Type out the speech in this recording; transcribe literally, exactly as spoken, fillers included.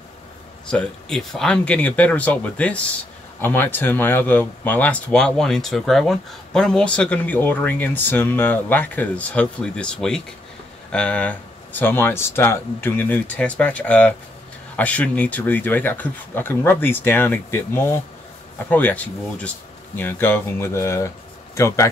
So if I'm getting a better result with this, I might turn my other, my last white one into a grey one. But I'm also gonna be ordering in some, uh, lacquers hopefully this week. Uh, so I might start doing a new test batch. Uh, I shouldn't need to really do anything. I could, I can rub these down a bit more. I probably actually will just, you know, go over them with a, go back.